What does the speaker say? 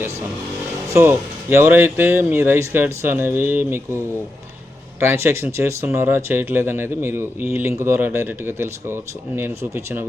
చేస్తాను. సో ఎవరైతే మీ rice cards అనేవి మీకు ట్రాన్సాక్షన్ చేస్తున్నారా చేయట్లేదు అనేది మీరు ఈ లింక్ ద్వారా డైరెక్ట్గా తెలుసుకోవచ్చు. నేను చూపించిన.